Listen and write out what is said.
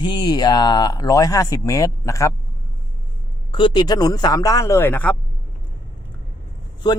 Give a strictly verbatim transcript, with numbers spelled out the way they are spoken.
ที่ร้อยห้าสิบเมตรนะครับ คือติดถนนสามด้านเลยนะครับ ส่วน